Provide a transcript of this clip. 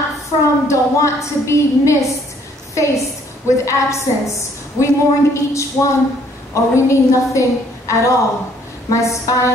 From, don't want to be missed, faced with absence. We mourn each one, or we mean nothing at all. My spine.